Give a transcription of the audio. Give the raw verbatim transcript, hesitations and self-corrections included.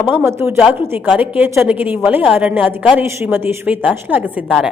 ಮತ್ತು ಜಾಗೃತಿ ಕಾರ್ಯಕ್ಕೆ ಚನ್ನಗಿರಿ ವಲಯ ಅರಣ್ಯಾಧಿಕಾರಿ ಶ್ರೀಮತಿ ಶ್ವೇತಾ ಶ್ಲಾಘಿಸಿದ್ದಾರೆ.